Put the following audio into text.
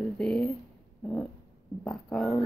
দিয়ে বাঁকাও।